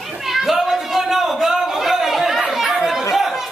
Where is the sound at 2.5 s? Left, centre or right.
Centre.